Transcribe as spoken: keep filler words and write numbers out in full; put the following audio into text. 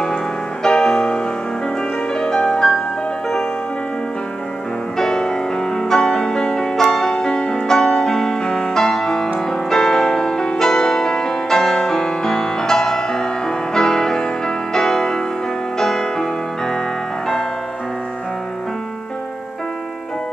(no speech)